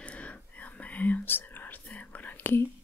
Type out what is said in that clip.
Déjame observarte por aquí.